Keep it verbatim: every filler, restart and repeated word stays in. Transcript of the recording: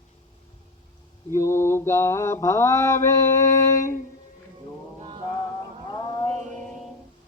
योगाभावे.